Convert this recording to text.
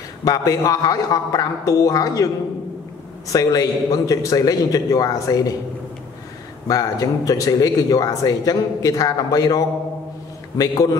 បាទពេលអស់ហើយអស់5តួហើយយើង save លេខបើចុច save លេខយើងចុចយក AC នេះបាទអញ្ចឹងចុច save លេខគឺយក AC។ អញ្ចឹងគេថាដើម្បីរកមេគុណ។